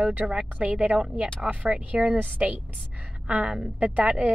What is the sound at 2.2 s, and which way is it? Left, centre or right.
Speech, right.